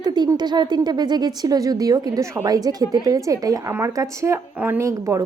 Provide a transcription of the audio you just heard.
3টে 3:30 বেজে গেছিলো যদিও, কিন্তু সবাই যে খেতে পেরেছে এটাই আমার কাছে অনেক বড়।